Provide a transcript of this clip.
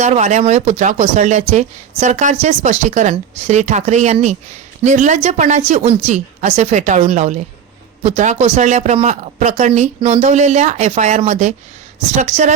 वाऱ्यामुळे पुतळा कोसळल्याचे सरकारचे स्पष्टीकरण श्री ठाकरे यांनी निर्लज्जपणाची उंची असे फेटाळून लावले. पुतळा कोसळल्या प्रकरणी नोंदवलेल्या FIRमध्ये स्ट्रक्चरल.